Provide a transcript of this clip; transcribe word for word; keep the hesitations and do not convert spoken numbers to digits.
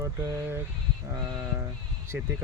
शेती.